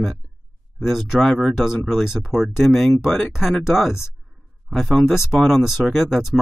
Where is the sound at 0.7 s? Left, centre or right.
Centre.